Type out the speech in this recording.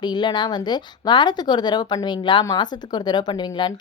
இல்லைனா வந்து வாரத்துக்கு ஒரு தடவை பண்ணுவீங்களா, மாதத்துக்கு ஒரு தடவை பண்ணுவீங்களான்னு.